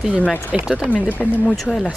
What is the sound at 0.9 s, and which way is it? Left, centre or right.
Speech, centre.